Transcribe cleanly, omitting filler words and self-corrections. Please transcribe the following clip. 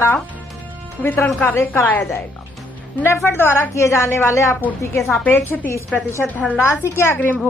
वितरण कार्य कराया जाएगा। नेफेड द्वारा किए जाने वाले आपूर्ति के सापेक्ष 30% धनराशि के अग्रिम।